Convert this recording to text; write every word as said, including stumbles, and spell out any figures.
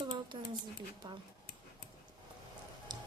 Ten z V I P-a.